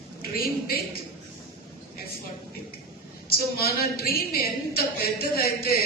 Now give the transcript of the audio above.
Dream big, effort big. So మన dream ఎంత పెద్దదైతే.